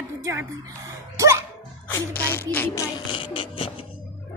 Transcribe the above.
PewDiePie, PewDiePie.